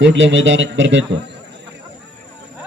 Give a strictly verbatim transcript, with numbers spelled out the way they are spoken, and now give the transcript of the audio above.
ಕೂಡಲೇ ಮೈದಾನಕ್ಕೆ ಬರಬೇಕು.